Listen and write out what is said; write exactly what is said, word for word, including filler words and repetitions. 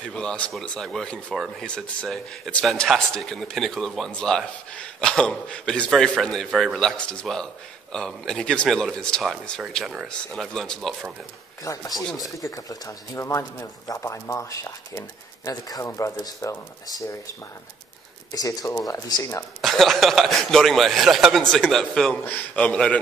People ask what it's like working for him. He said to say, it's fantastic and the pinnacle of one's life. Um, but he's very friendly, very relaxed as well. Um, and he gives me a lot of his time. He's very generous, and I've learned a lot from him. Because I've seen him speak a couple of times, and he reminded me of Rabbi Marshak in, you know, the Coen Brothers film, A Serious Man. Is he at all? Have you seen that? Nodding my head, I haven't seen that film, um, and I don't